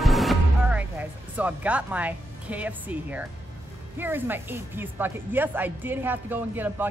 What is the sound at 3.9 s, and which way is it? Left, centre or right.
Speech, centre.